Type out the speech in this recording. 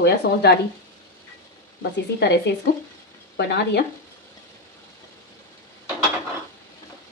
Soya sauce डाली, बस इसी तरह से इसको बना दिया।